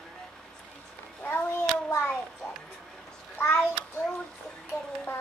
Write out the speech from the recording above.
Now we like it. I do.